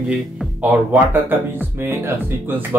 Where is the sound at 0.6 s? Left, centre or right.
Right.